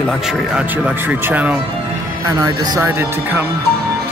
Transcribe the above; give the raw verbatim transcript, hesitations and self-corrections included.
Luxury, Archie Luxury Channel, and I decided to come.